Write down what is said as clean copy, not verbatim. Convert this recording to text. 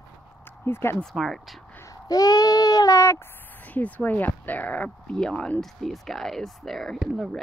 He's getting smart. Felix! He's way up there beyond these guys there in the red.